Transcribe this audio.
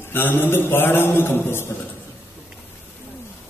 நான் வந்து பாடாமல் கம்போஸ் பண்ணல.